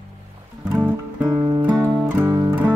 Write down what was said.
(no speech)